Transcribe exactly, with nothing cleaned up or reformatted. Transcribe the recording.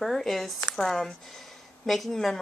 Is from Making Memories.